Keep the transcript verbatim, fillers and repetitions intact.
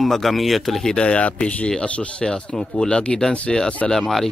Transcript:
Gamiyatul Hidaya A P G, Association pour la guidance. Assalamu alaikum.